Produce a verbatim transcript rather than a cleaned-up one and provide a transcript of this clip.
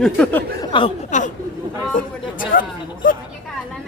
เอาเอา บรรยากาศ บรรยากาศร้าน